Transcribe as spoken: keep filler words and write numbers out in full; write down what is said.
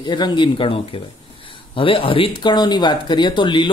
એ રંગીન કણો કહેવાય. હવે હરિત કણોની વાત કરીએ તો લીલો.